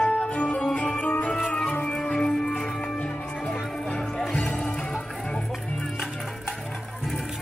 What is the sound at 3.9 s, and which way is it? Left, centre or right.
Music, centre.